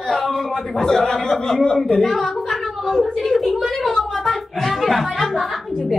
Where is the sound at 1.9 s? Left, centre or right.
Centre.